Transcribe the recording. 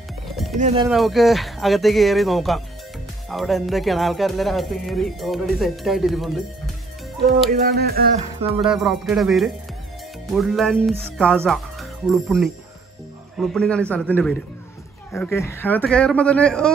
ഇനി എന്തായാലും നമുക്ക് അകത്തേക്ക് കയറി നോക്കാം അവിടെ എന്തൊക്കെയാണ്. ആൾക്കാരെല്ലാവരും അകത്ത് കയറി ഓൾറെഡി സെറ്റായിട്ടിരിപ്പുണ്ട്. സോ ഇതാണ് നമ്മുടെ പ്രോപ്പർട്ടിയുടെ പേര്, വുഡ്ലാൻഡ്സ് കാസ ഉളുപ്പുണ്ണി. ഉളുപ്പുണ്ണി എന്നാണ് ഈ സ്ഥലത്തിന്റെ പേര്. ഓക്കെ, അകത്ത് കയറുമ്പോൾ തന്നെ.